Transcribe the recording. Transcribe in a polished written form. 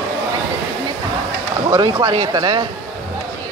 Agora 1h40, né?